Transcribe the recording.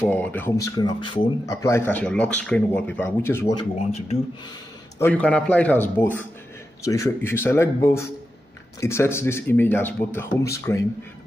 For the home screen of the phone, apply it as your lock screen wallpaper, which is what we want to do. Or you can apply it as both. So if you select both, it sets this image as both the home screen.